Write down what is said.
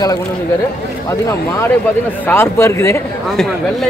கொண்டு வந்திருக்காரு. பார்த்தீங்கன்னா மாடே பார்த்தீங்கன்னா ஷார்ப்பாக இருக்குது. ஆமாம், வெள்ளை.